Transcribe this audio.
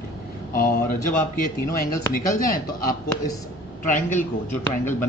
और जब आपके ये तीनों एंगल्स निकल जाएं तो आपको इस ट्रायंगल को, जो ट्रायंगल बना